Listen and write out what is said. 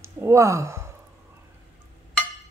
Wow.